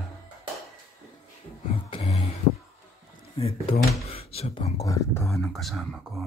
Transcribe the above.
Okay. Ito sa pangkwarto ng kasama ko.